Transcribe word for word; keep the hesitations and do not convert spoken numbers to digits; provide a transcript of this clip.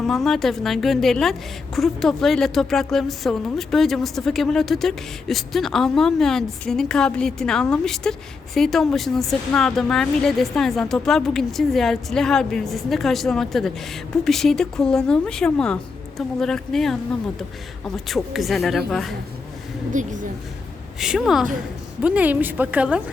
Almanlar tarafından gönderilen Krupp toplarıyla topraklarımız savunulmuş. Böylece Mustafa Kemal Atatürk üstün Alman mühendisliğinin kabiliyetini anlamıştır. Seyit Onbaşı'nın sırtına aldığı mermiyle destan yazan toplar bugün için ziyaretçileri Harbiye Müzesi'nde karşılamaktadır. Bu bir şeyde kullanılmış ama tam olarak neyi anlamadım. Ama çok güzel araba. Bu da güzel. Şu mu? Bu neymiş bakalım?